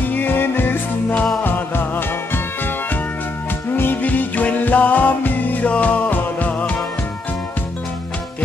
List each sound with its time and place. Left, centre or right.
0.1 s music: left